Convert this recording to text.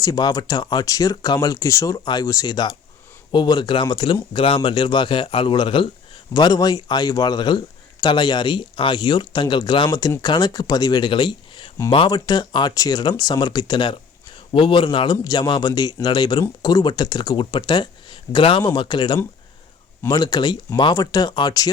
மாவட்ட ஆட்சியர் கமல் கிஷோர் ஆய்வு செய்தார். ஒவ்வொரு கிராமத்திலும் கிராம நிர்வாக அலுவலர்கள், வருவாய் ஆய்வாளர்கள், தலையாரி ஆகியோர் தங்கள் கிராமத்தின் கணக்கு பதிவேடுகளை மாவட்ட ஆட்சியரிடம் சமர்ப்பித்தனர். ஒவ்வொரு நாளும் ஜமாபந்தி நடைபெறும் குறுவட்டத்திற்கு உட்பட்ட கிராம மக்களிடம் மனுக்களை மாவட்ட ஆட்சியர்.